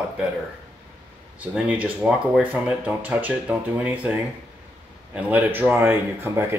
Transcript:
Better. So then you just walk away from it, don't touch it, don't do anything, and let it dry, and you come back.